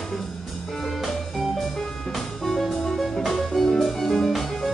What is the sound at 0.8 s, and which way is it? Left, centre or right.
Music, centre.